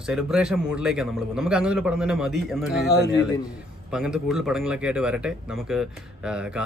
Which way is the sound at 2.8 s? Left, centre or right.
Left.